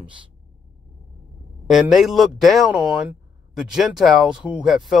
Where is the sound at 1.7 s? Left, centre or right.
Centre.